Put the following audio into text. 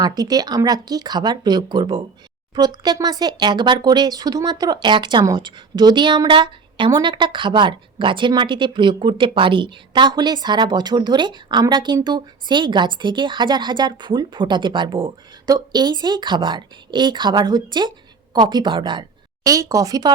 মাটিতে আমরা কি খাবার প্রয়োগ করব। প্রত্যেক মাসে একবার করে শুধুমাত্র এক চামচ যদি আমরা এমন একটা খাবার গাছের মাটিতে প্রয়োগ করতে পারি, তাহলে সারা বছর ধরে আমরা কিন্তু সেই গাছ থেকে হাজার হাজার ফুল ফোটাতে পারবো। তো এই সেই খাবার, এই খাবার হচ্ছে কফি পাউডার। এই কফি।